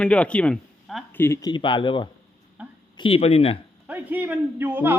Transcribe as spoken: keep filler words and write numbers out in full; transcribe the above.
มันด้วยขี้มัน ฮะ ขี้ขี้ปลาหรือเปล่า ขี้ปลานินน่ะ เฮ้ยขี้มันอยู่เปล่า?